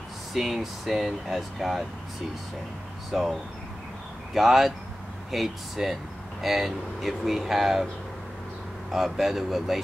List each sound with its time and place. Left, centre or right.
0.3 s speech: centre
3.1 s speech: centre
8.9 s speech: centre